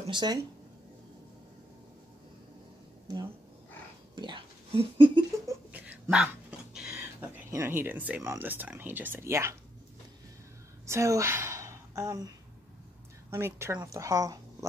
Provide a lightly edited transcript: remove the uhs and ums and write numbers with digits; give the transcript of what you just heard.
To say? No? Yeah. Mom. Okay, you know, he didn't say mom this time. He just said, yeah. So, let me turn off the hall.